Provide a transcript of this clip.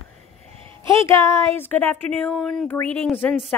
Hey guys, good afternoon, greetings and